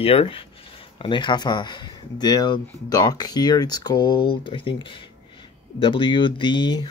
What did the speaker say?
Here, and I have a Dell dock here. It's called, I think, WD.